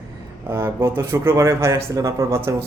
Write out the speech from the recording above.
গত শুক্রবারে ভাই আসছিলেন আপনার বাচ্চার।